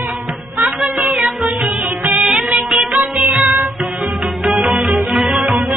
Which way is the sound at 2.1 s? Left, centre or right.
Centre.